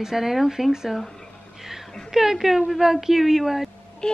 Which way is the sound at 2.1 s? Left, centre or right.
Centre.